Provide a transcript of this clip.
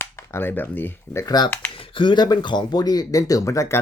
อะไรแบบนี้นะครับ คือถ้าเป็นของพวกที่เน้นเติมพัฒนาการ